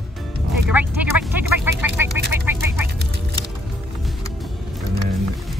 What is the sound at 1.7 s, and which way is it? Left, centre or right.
Speech, centre.